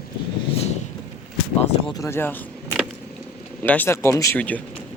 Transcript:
Azıcık oturacak. Kaç dakika olmuş ki video?